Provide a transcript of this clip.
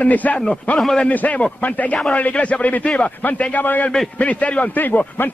Modernizarnos, no nos modernicemos, mantengámonos en la iglesia primitiva, mantengámonos en el ministerio antiguo.